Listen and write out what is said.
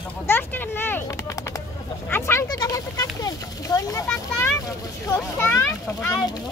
10 টাকা নাই। আচ্ছা আঙ্কেল, তাহলে একটা কাজ করেন, ধনিয়া পাতা, শসা আর।